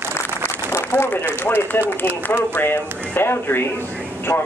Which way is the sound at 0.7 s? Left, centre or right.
Left.